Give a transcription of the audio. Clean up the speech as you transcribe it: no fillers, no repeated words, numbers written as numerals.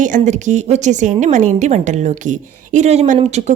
అందరికీ వచ్చేసేయండి మన ఇంటి వంటల్లోకి. ఈరోజు మనం చుక్క